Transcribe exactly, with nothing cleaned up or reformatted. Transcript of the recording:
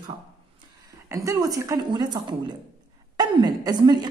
عندنا الوثيقة الأولى تقول: أما الأزمة.